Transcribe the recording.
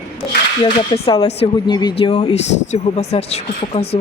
Я записала сьогодні відео із цього базарчику, показувала.